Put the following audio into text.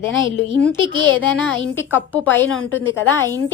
ఏదైనా ఇల్లు, ఇంటికి ఏదైనా ఇంటి కప్పు పైన ఉంటుంది కదా, ఆ ఇంటి.